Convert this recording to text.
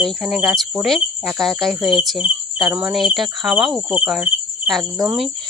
এইখানে গাছ পড়ে একা একাই হয়েছে, তার মানে এটা খাওয়া উপকার একদমই।